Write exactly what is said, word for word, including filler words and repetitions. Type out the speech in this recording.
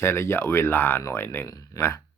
ช้ระยะเวลาหน่อยหนึ่งนะ